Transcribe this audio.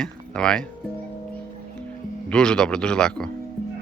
Давай. Дуже добре, дуже легко.